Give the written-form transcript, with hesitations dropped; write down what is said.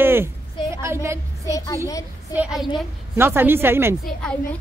C'est Aymen, c'est Aymen, c'est Aymen. Non, Samy, c'est Aymen. C'est Aymen.